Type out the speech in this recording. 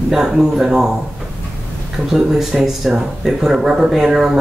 Not move at all. Completely stay still. They put a rubber band around my